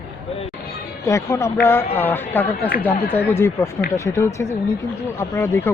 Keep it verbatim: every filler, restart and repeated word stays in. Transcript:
তো এখন আমরা আহ, কাকার কাছে জানতে চাইবো যে প্রশ্নটা, সেটা হচ্ছে যে উনি কিন্তু আপনারা দেখে।